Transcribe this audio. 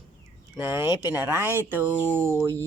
ไหนเป็นอะไรตู